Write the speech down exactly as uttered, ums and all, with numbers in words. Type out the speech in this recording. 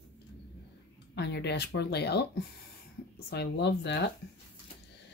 on your dashboard layout. So I love that.